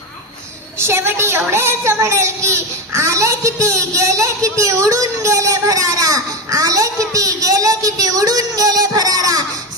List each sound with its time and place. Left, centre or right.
0.8 s a woman's voice: right